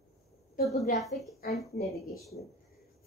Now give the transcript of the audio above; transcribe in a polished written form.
Topographic and navigational.